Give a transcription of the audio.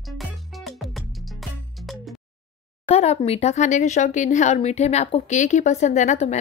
अगर आप मीठा खाने के शौकीन हैं और मीठे में आपको केक ही पसंद है ना, तो मैं।